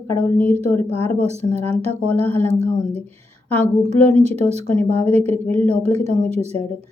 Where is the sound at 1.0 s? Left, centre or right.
Right.